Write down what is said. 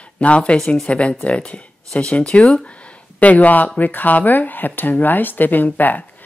Now facing 7:30. Session 2, back rock, recover, half turn right, stepping back.